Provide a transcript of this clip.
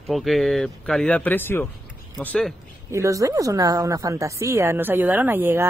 Porque calidad-precio, no sé. Y los dueños una fantasía, nos ayudaron a llegar.